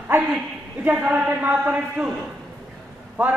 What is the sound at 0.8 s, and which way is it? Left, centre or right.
Speech, right.